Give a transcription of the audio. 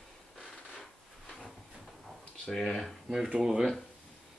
So yeah, moved all of it.